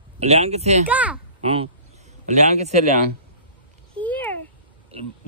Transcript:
الیان کتھے اے؟ ہاں، الیان کتھے، الیان؟ Here.